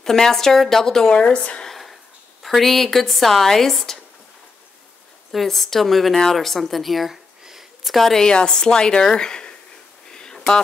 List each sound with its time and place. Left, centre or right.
0.0 s a woman's voice: centre
1.2 s speech: left
1.7 s a sound: centre
2.4 s a woman's voice: centre
5.3 s a woman's voice: centre
10.1 s a sound: centre